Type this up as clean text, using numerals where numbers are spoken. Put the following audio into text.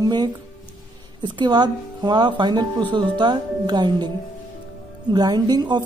Make. इसके बाद हमारा फाइनल प्रोसेस होता है grinding. Grinding of.